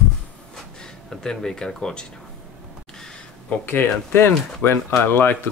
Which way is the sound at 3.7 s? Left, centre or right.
Left.